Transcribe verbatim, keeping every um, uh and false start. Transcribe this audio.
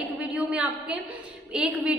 एक वीडियो में आपके एक वीडियो।